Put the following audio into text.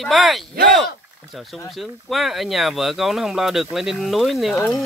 Ba, vô. Trời sung sướng quá, ở nhà vợ con nó không lo được, lên đi núi đi uống.